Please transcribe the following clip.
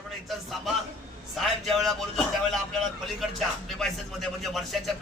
इथंच थांबा. साहेब ज्यावेळेला बोलतो त्यावेळेला आपल्याला पलीकडच्या प्रिमायसेसमध्ये, म्हणजे वर्षाच्या.